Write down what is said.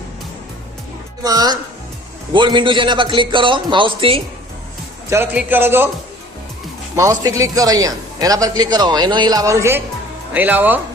માં ગોળ મીંડું છે, એના પર ક્લિક કરો માઉસથી. ચલો, ક્લિક કરો તો માઉસથી ક્લિક કરો અહીંયા, એના પર ક્લિક કરો. એનો અહીં લાવવાનું છે, અહીં લાવો.